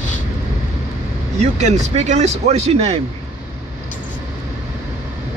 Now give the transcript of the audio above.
You can speak English. What is your name?